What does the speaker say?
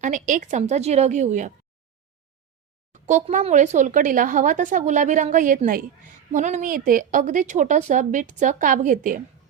आणि 1 चमचा जिरं घेऊयात. कोकमामुळे सोलकढीला हवा तसा गुलाबी रंग येत नाही, म्हणून मी इथे अगदी छोटंसं बीटचं काप घेते.